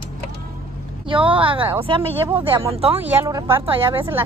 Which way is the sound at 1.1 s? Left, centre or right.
Centre.